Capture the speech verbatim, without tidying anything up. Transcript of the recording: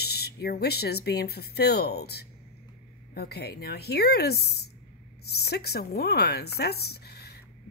Your wishes being fulfilled. Okay, now here is Six of Wands. That's...